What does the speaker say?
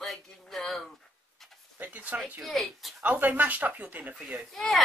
I didn't know. They did something to you. Did. Oh, they mashed up your dinner for you? Yeah.